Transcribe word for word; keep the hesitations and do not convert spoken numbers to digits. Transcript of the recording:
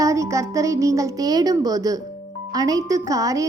கர்த்தரை நீங்கள் தேடும்போது அனைத்து காரிய.